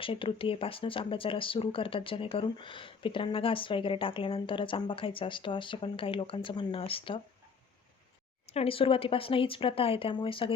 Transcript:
अक्षय तृतीयेपासूनच आंब्याचा रस सुरू करतात, जेणेकरून पितरांना घास वगैरे टाकल्यानंतरच आंबा खायचा असतो, असं पण काही लोकांचं म्हणणं असतं. आणि सुरुवातीपासून हीच प्रथा आहे, त्यामुळे सगळे.